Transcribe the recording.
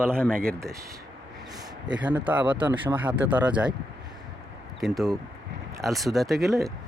বলা হয় ম্যাগের দেশ। এখানে তো আবার তো অনেক সময় হাতে ধরা যায়, কিন্তু আলসুদাতে গেলে।